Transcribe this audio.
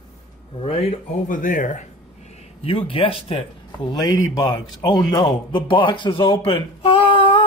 Right over there, you guessed it, ladybugs. Oh no, the box is open. Ah!